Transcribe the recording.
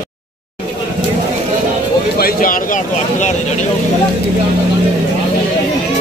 اوہ وی بھائی 4000 توں 8000 دی جانی۔